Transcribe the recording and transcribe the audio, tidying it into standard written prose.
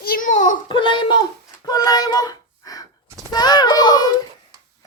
이모. 콜라 이모, 콜라 이모. Sorry.